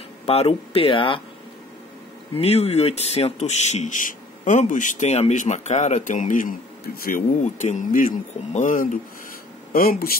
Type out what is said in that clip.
para o PA 1800X. Ambos têm a mesma cara, têm o mesmo VU, têm o mesmo comando, ambos.